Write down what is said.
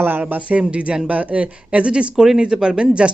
Colour বা same design বা as it is করে নিতে পারবেন। জাস্ট।